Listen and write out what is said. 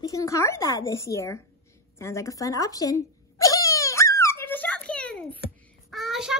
We can carve that this year. Sounds like a fun option. Whee! Ah, there's the Shopkins!